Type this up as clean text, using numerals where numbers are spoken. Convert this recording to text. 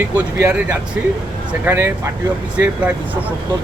কোচবিহারে যাচ্ছি, সেখানে পার্টি অফিসে প্রায় 270।